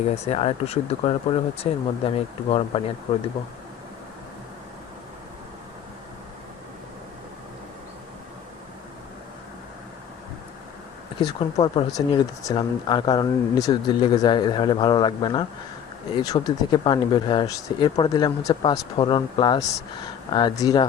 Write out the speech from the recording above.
গেছে। আর একটু সিদ্ধ করার পরে হচ্ছে এর মধ্যে আমি একটু গরম পানি অ্যাড করে দিব। কিছুক্ষণ পর পর হচ্ছে নেড়ে দিচ্ছিলাম, আর কারণ নিচে যদি লেগে যায় তাহলে ভালো লাগবে না। এই সবজি থেকে পানি বের হয়ে আসছে। এরপরে দিলাম হচ্ছে পাঁচফোড়ন প্লাস জিরা।